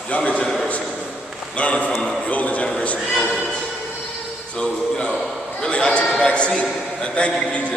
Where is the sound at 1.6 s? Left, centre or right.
Left.